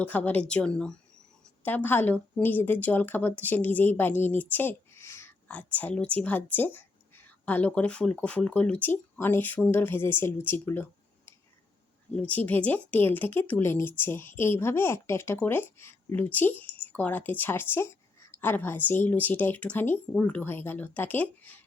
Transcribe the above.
খাবারের জন্য। তা ভালো, নিজেদের জলখাবার তো সে নিজেই বানিয়ে নিচ্ছে। আচ্ছা, লুচি ভাজছে ভালো করে, ফুলকো ফুলকো লুচি, অনেক সুন্দর ভেজেছে লুচিগুলো। লুচি ভেজে তেল থেকে তুলে নিচ্ছে। এইভাবে একটা একটা করে লুচি কড়াতে ছাড়ছে আর ভাজছে। এই লুচিটা একটুখানি উল্টো হয়ে গেল, তাকে।